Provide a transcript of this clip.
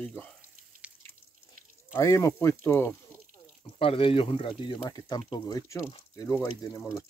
Chicos, ahí hemos puesto un par de ellos un ratillo más que están poco hechos. Y luego ahí tenemos los